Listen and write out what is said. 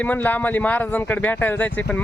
म्हणलं आम्हाला महाराजांकडे भेटायला जायचंय, पण.